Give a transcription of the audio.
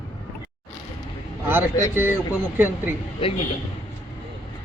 महाराष्ट्राचे उपमुख्यमंत्री एक मिनिट.